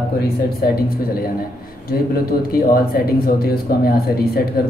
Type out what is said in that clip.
आपको reset settings पे चले जाना है। जो ये ब्लूटूथ की ऑल सेटिंग्स होती है उसको हम यहाँ से रीसेट कर।